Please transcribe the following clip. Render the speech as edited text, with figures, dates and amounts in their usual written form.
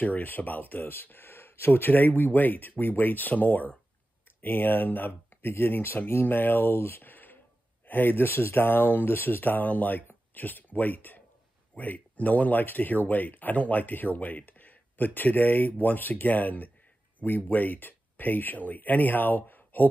Serious about this. So today we wait. We wait some more. And I've been getting some emails. Hey, this is down. This is down. I'm like, just wait, wait. No one likes to hear wait. I don't like to hear wait. But today, once again, we wait patiently. Anyhow, hope.